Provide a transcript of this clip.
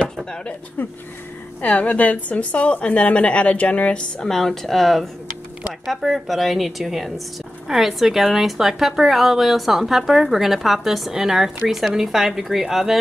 Without it. And then some salt, and then I'm going to add a generous amount of black pepper, but I need two hands. Alright, so we got a nice black pepper, olive oil, salt, and pepper. We're going to pop this in our 375-degree oven.